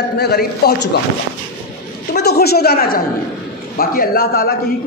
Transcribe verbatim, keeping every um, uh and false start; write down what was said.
में गरीब पहुंच चुका होगा। तुम्हें तो खुश हो जाना चाहिए। बाकी अल्लाह ताला की।